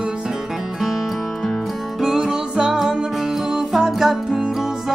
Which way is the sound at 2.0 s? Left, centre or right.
Centre.